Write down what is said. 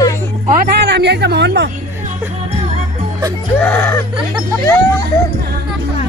อ๋อท่ารำยายสมอนบอก